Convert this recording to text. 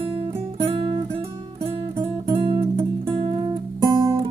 (no speech)